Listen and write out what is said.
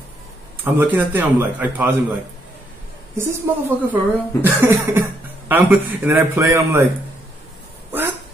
I'm looking at them, I'm like, I pause and I'm like, is this motherfucker for real? And then I play and I'm like, what?